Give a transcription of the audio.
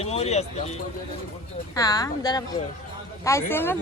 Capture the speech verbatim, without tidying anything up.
मोहरी असते. हा, जरा काय सेम.